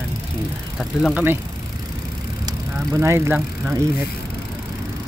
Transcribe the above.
Tatlo lang kami. Bunayad lang ng init.